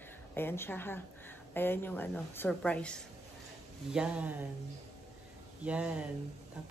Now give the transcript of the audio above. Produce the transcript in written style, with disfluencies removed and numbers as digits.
Ayan siya ha. Ayan yung ano, surprise. Yan. Yan. Tapos,